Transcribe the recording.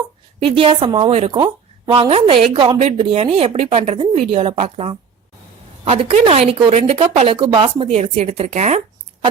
வித்தியாசமாகவும் இருக்கும். வாங்க அந்த எக் ஆம்லேட் பிரியாணி எப்படி பண்ணுறதுன்னு வீடியோவில் பார்க்கலாம். அதுக்கு நான் இன்னைக்கு ஒரு 2 கப் அளவுக்கு பாஸ்மதி அரிசி எடுத்திருக்கேன்.